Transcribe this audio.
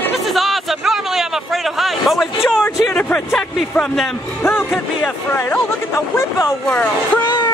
This is awesome. Normally I'm afraid of heights, but with George here to protect me from them, who could be afraid? Oh, look at the Wippo World.